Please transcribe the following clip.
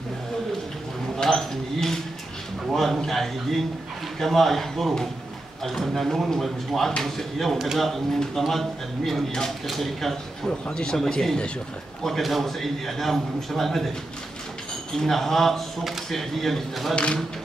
والمدراء الفنيين والمتعهدين، كما يحضره الفنانون والمجموعات الموسيقية وكذا المنظمات المهنية كشركات وكذا وسائل الإعلام والمجتمع المدني. إنها سوق فعلية للتبادل.